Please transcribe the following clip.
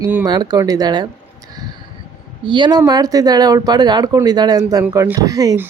ಹಿಂಗೆ ಮಾಡ್ಕೊಂಡಿದ್ದಾಳೆ. ಏನೋ ಮಾಡ್ತಿದ್ದಾಳೆ, ಅವಳ ಪಾಡಿಗೆ ಆಡ್ಕೊಂಡಿದ್ದಾಳೆ ಅಂತ ಅಂದ್ಕೊಂಡ್ರೆ.